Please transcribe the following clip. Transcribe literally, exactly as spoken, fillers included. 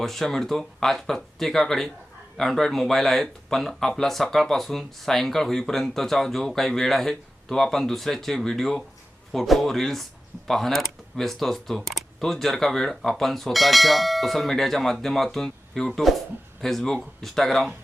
अवश्य मिळतो. आज प्रत्येकाकडे अँड्रॉइड मोबाईल आहेत, पण आपला सकाळपासून सायंकाळ होईपर्यंतचा जो काही वेळ आहे तो आपण दुसऱ्याचे video, photo, reels पाहण्यात व्यस्त असतो. तोच जर का वेळ आपण स्वतःच्या सोशल मीडियाच्या माध्यमातून यूट्यूब, फेसबुक, इंस्टाग्राम.